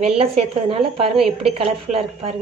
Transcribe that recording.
வெல்லம் சேர்த்ததுனால பாருங்கள் எப்படி கலர்ஃபுல்லாக இருக்குது பாருங்கள்.